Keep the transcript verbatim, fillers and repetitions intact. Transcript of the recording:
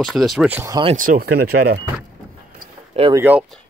To this ridge line, so we're gonna try to, there we go.